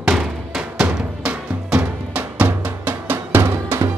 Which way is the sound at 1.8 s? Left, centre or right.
Right.